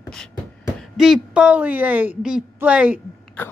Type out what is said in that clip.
Defoliate, deflate,